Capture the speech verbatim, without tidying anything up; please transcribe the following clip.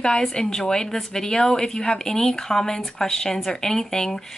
You guys enjoyed this video. If you have any comments, questions, or anything,